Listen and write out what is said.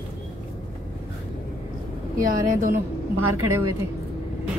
ये आ रहे हैं दोनों, बाहर खड़े हुए थे।